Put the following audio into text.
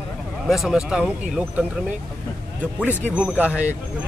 मैं समझता हूं कि लोकतंत्र में जो पुलिस की भूमिका है एक